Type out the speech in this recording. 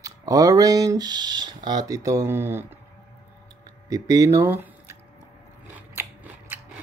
Orange at itong pipino.